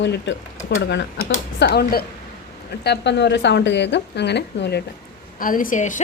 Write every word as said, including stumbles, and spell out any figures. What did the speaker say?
നൂലിട്ട് കൊടുക്കണം. അപ്പം സൗണ്ട് ടപ്പെന്ന് ഒരു സൗണ്ട് കേൾക്കും. അങ്ങനെ നൂലിട്ട് അതിന് ശേഷം.